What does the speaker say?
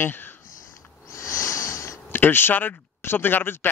It shot something out of his back.